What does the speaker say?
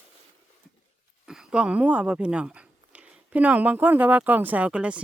กล้องมั่วบ่พี่น้อง พี่น้องบางคนก็ว่ากล้องสาวกาฬสินธุ์